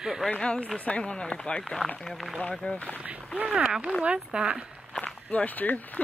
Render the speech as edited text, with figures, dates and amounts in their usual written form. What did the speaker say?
But right now, this is the same one that we biked on that we have a vlog of. Yeah, when was that? Last year.